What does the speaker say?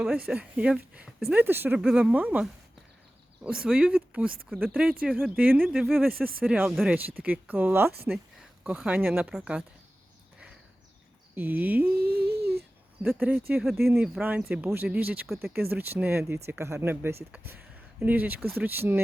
Я, знаєте, що робила мама у свою відпустку? До 3-ї години дивилася серіал. До речі, такий класний "Кохання на прокат". І до 3-ї години вранці, боже, ліжечко таке зручне, дивіться, яка гарна бесідка. Ліжечко зручне.